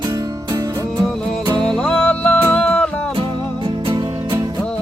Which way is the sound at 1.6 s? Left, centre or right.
Centre.